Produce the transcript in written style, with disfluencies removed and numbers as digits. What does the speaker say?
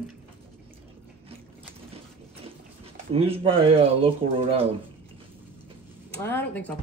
These are probably local Rhode Island. I don't think so.